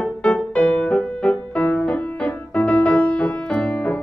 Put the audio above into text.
(no speech)